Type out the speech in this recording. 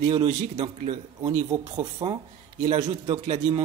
Idéologique, donc au niveau profond, il ajoute donc la dimension.